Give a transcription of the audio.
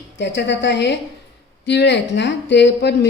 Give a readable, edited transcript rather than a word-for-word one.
त्याच्यात आता हे तीळ आहेत ना, ते पण.